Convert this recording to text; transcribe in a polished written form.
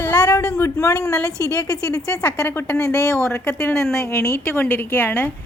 എല്ലാവരോടും good morning. നല്ല ചിരിയൊക്കെ ചിരിച്ച് ചക്കരക്കുട്ടൻ ഇതേ ഉറക്കത്തിൽ നിന്ന് എണീറ്റ് കൊണ്ടിരിക്കുകയാണ്.